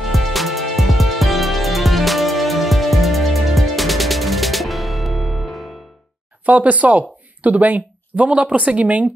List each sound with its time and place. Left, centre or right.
0.1 s music: centre
6.4 s speech: right